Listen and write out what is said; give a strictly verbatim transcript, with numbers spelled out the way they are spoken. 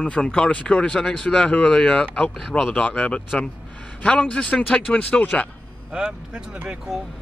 From Cardiff Security sat next to there, who are the, uh, oh, rather dark there, but um, how long does this thing take to install, chap? Um, depends on the vehicle.